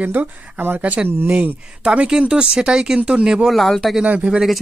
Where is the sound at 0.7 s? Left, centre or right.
Right.